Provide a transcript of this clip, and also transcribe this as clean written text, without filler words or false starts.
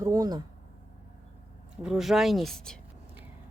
Грона, врожайність.